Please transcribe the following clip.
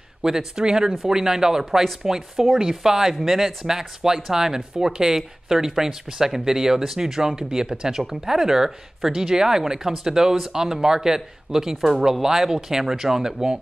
With its $349 price point, 45 minutes max flight time, and 4K 30 frames per second video, this new drone could be a potential competitor for DJI when it comes to those on the market looking for a reliable camera drone that won't